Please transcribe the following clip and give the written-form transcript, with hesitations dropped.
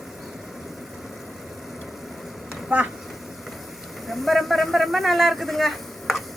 பா, ரொம்ப ரொம்ப ரொம்ப ரொம்ப நல்லா இருக்குதுங்க.